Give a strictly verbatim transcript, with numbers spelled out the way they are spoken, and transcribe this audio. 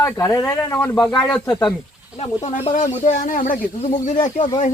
ઘરે રહીને ને મને બગાડ્યો જ છે તમે. એટલે હું તો નહીં બગાડ, હું તો એને હમણાં કીધું તું, મૂકી દીધું કયો.